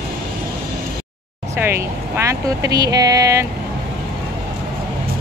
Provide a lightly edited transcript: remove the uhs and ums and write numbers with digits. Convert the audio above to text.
Sorry. 1, 2, 3, and...